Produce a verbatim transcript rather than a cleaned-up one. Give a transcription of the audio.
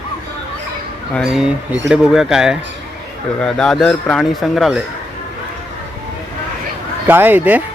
आणि इकडे बघूया काय आहे. हे बघा, दादर प्राणी संग्रहालय. काय आहे इथे?